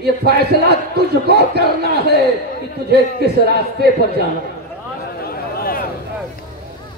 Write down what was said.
ये फैसला तुझको करना है कि तुझे किस रास्ते पर जाना।